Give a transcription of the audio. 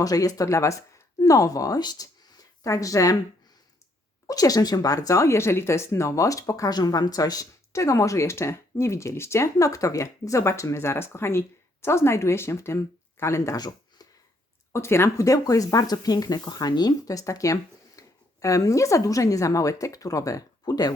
Może jest to dla Was nowość. Także ucieszę się bardzo, jeżeli to jest nowość. Pokażę Wam coś, czego może jeszcze nie widzieliście. No kto wie, zobaczymy zaraz, kochani, co znajduje się w tym kalendarzu. Otwieram. Pudełko jest bardzo piękne, kochani. To jest takie nie za duże, nie za małe, tekturowe pudełko.